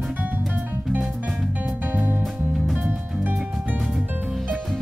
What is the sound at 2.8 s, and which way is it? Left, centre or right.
Music, right.